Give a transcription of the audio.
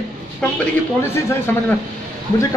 Company की policy नहीं समझ में मुझे।